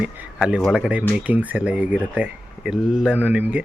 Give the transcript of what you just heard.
ಅಲ್ಲಿ ಒಳಗಡೆ ಮೇಕಿಂಗ್ಸ್ ಎಲ್ಲ ಹೇಗಿರುತ್ತೆ ಎಲ್ಲನೂ ನಿಮಗೆ.